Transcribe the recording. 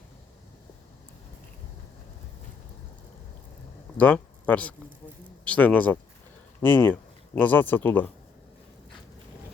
Да, персик? Пішли назад. Ні-ні, назад це туди.